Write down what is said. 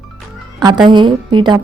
आता हे पीठ.